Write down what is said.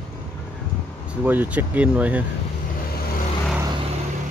See where you check in right here.